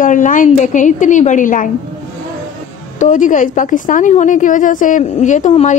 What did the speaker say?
और लाइन देखें, इतनी बड़ी लाइन। तो जी गाइस, पाकिस्तानी होने की वजह से ये तो हमारी।